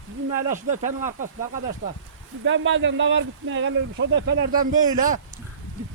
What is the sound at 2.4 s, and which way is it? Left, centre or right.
Speech, right.